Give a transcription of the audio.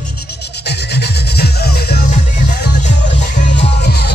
(no speech)